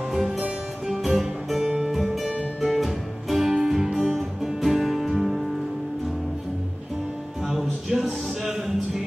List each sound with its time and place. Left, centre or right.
0.1 s music: centre
0.4 s music: centre
1.0 s music: centre
7.4 s music: centre